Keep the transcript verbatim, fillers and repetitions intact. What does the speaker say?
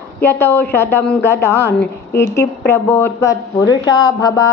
यतौषधं गदान् इति प्रभो त्वत्पुरुषा।